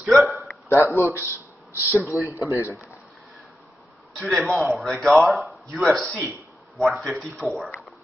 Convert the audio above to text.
Good. That looks simply amazing. Tout le monde regarde UFC 154.